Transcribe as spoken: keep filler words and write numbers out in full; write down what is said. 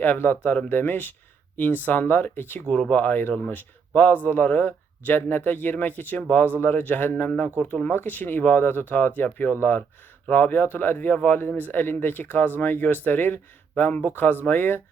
Evlatlarım demiş, insanlar iki gruba ayrılmış. Bazıları cennete girmek için, bazıları cehennemden kurtulmak için ibadet-ü taat yapıyorlar. Rabiatul Adviye validemiz elindeki kazmayı gösterir. Ben bu kazmayı